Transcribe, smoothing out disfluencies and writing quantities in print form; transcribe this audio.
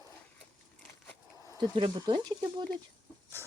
Тут вже бутончики будуть.